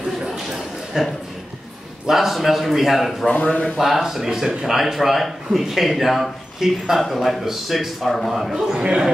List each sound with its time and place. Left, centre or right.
1.0 s speech: centre
3.3 s speech: left
3.7 s speech: centre
8.7 s speech: centre